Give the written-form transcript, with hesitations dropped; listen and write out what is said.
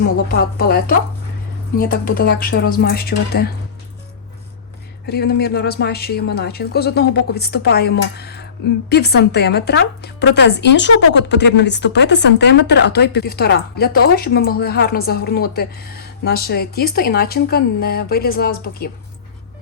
Палету. Мені так буде легше розмащувати. Рівномірно розмащуємо начинку. З одного боку відступаємо пів сантиметра, проте з іншого боку потрібно відступити сантиметр, а то й півтора, для того, щоб ми могли гарно загорнути наше тісто і начинка не вилізла з боків.